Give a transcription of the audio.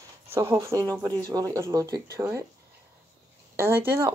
So hopefully nobody's really allergic to it. And I did not